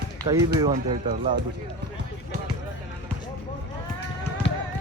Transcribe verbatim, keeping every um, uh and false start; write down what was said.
ಕೈ ಬೇವು ಅಂತ ಹೇಳ್ತಾರಲ್ಲ ಅದು.